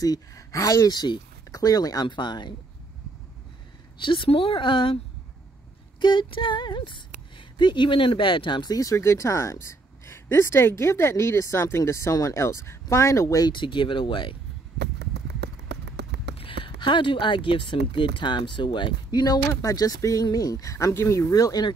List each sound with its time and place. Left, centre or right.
0.0 s speech: left
4.0 s speech: left
5.9 s a sound: left
8.7 s speech: left
13.4 s speech: left
16.4 s speech: left